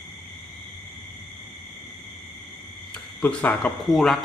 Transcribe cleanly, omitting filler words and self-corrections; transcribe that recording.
ปรึกษากับคู่รัก